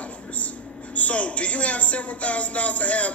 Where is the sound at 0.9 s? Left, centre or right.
Left.